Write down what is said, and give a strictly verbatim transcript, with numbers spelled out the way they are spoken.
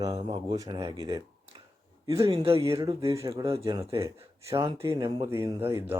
ಘೋಷಣೆಯಾಗಿದೆ. ಇದರಿಂದ ಎರಡು ದೇಶಗಳ ಜನತೆ ಶಾಂತಿ ನೆಮ್ಮದಿಯಿಂದ ಇದ್ದಾರೆ.